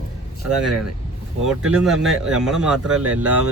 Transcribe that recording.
അതങ്ങനെയാണ്. ഹോട്ടൽ എന്ന് പറഞ്ഞാൽ നമ്മളെ മാത്രമല്ല, എല്ലാവരും.